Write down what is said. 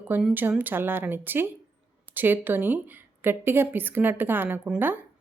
కొంచెం చల్లారనిచ్చి చేత్తోని గట్టిగా పిసికినట్టుగా అనకుండా.